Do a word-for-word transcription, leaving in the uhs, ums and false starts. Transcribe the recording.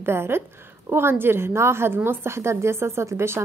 بارد. وغندير هنا هاد المستحضر ديال صلصه البيشاميل.